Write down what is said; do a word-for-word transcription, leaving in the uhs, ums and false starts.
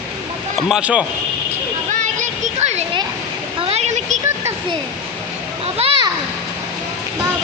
আম্মা আসো। বাবা এগুলো কি করে? বাবা এখানে কি করতেছে? বাবা। বাবা।